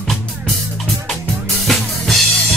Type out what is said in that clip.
(no speech)